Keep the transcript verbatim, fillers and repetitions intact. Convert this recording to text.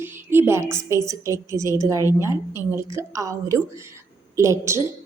ഈ back space click ചെയ്ത് കഴിഞ്ഞാൽ നിങ്ങൾക്ക് ആ ഒരു ലെറ്റർ.